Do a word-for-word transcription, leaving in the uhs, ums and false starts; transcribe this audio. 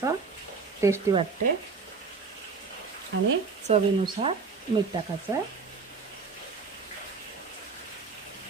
Tasty वाटते. आणि चवीनुसार मीठ टाकायचं आहे.